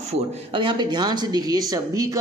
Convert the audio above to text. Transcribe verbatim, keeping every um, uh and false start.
Four. अब यहाँ पे ध्यान से देखिए, सभी का।